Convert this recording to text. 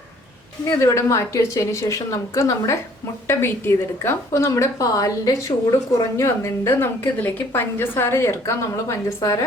ഇനി ഇതിവിടെ മാറ്റി വെച്ചതിന് ശേഷം നമുക്ക് നമ്മുടെ മുട്ട ബീറ്റ് ചെയ്തെടുക്കാം. അപ്പോൾ നമ്മുടെ പാലിന്റെ ചൂട് കുറഞ്ഞു വന്നിട്ടുണ്ട്. നമുക്കിതിലേക്ക് പഞ്ചസാര ചേർക്കാം. നമ്മൾ പഞ്ചസാര